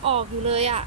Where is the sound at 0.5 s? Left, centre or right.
Centre.